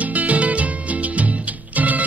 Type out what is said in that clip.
(no speech)